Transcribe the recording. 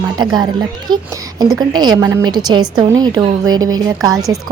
గారెలకి. ఎందుకంటే మనం ఇటు చేస్తూనే ఇటు వేడి వేడిగా కాల్ చేసుకో.